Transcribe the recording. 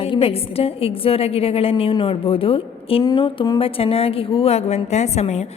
Next ಇಕ್ಸೋರ ಗಿಡಗಳನ್ನು ನೀವು ನೋಡ್ಬೋದು. ಇನ್ನೂ ತುಂಬ ಚೆನ್ನಾಗಿ ಹೂವಾಗುವಂತಹ ಸಮಯ.